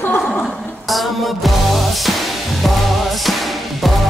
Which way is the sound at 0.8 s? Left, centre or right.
Centre.